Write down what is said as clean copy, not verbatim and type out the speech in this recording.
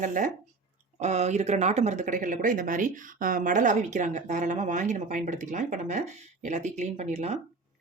இருக்கிற நாட்டு மருந்து கடைகளில் கூட இந்த மாதிரி மடலாவே விற்கிறாங்க. தாராளமாக வாங்கி நம்ம பயன்படுத்திக்கலாம். இப்போ நம்ம எல்லாத்தையும் க்ளீன் பண்ணிடலாம்.